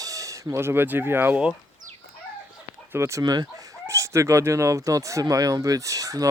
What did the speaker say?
Może będzie wiało. Zobaczymy. W przyszłym tygodniu no, w nocy mają być znowu.